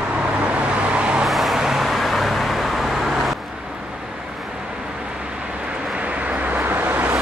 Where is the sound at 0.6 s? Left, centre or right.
Centre.